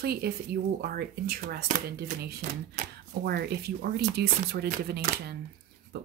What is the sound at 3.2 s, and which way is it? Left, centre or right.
Speech, right.